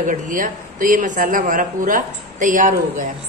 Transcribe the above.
रगड़ लिया। तो ये मसाला हमारा पूरा तैयार हो गया।